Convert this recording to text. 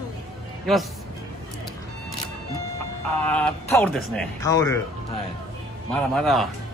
いきます。タオルですね。タオル。はい。まだまだ。